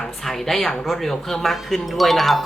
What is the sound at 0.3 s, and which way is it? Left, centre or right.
Speech, centre.